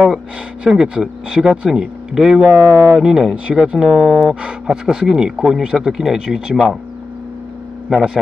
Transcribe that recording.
先月4月に、令和2年4月の20日過ぎに購入した時には11万7000。